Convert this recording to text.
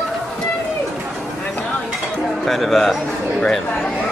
Kind of for him.